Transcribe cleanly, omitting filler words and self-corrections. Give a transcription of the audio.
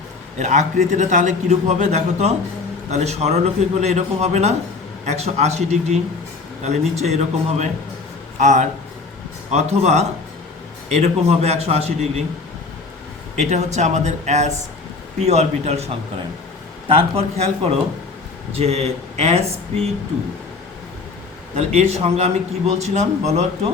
এর আকৃতিটা তাহলে কীরূপ হবে দেখো তো। তাহলে সরলরৈখিক হলে এরকম হবে না, 180 ডিগ্রি, তাহলে নিচে এরকম হবে, আর অথবা এরকম হবে 180 ডিগ্রি। এটা হচ্ছে আমাদের S P orbital সংকরায়ন। তারপর খেয়াল করো যে sp2, তাহলে এর সঙ্গে আমি কি বলছিলাম বলো একটু।